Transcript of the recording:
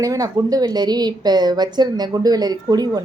ஏற்கனவே நான் குண்டு வெள்ளரி இப்போ வச்சுருந்தேன். குண்டு வெள்ளரி கொடி ஒன்று.